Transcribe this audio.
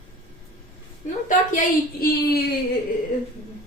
Ну так я і.